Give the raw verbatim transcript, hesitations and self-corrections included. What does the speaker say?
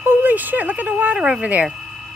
Holy shit, look at the water over there.